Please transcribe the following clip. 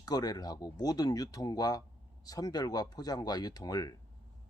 직거래를 하고 모든 유통과 선별과 포장과 유통을.